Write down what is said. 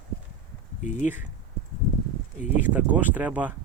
І їх також треба.